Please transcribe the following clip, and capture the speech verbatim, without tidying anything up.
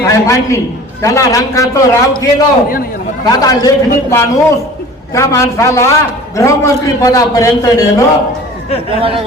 साहेबांनी त्याला रंकाचं राव केलं. साधा लेखनिक माणूस, त्या माणसाला गृहमंत्री पदापर्यंत नेलं.